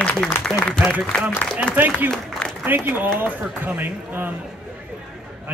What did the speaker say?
Thank you, Patrick. And thank you all for coming.